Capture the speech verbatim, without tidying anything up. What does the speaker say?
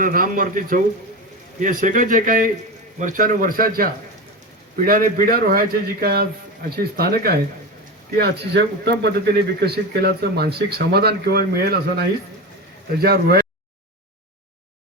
राममारुती चौक, हे सगळं जे काही वर्षानुवर्षाच्या पिढ्याने पिढ्या रोह्याचे जी काय आज अशी स्थानकं आहेत, ती अतिशय उत्तम पद्धतीने विकसित केल्याचं मानसिक समाधान केवळ मिळेल असं नाही, तर ज्या रोह्या.